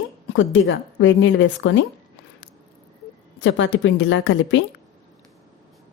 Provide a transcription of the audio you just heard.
కొద్దిగా వేడి నీళ్ళు వేసుకొని చపాతీ పిండిలా కలిపి.